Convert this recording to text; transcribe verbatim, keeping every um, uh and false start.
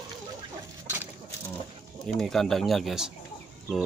Oh, ini kandangnya guys. Loh.